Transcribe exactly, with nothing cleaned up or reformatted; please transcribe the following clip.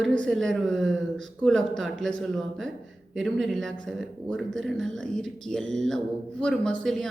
ஒரு சிலர் school of தாட்டில் சொல்லுவாங்க, வெறுமனே ரிலாக்ஸாகவே ஒரு தடவை நல்லா இறுக்கி எல்லா ஒவ்வொரு மசிலையும்.